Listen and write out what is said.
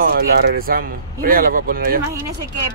No, la regresamos. Pero ya la voy a poner allá. Imagínese que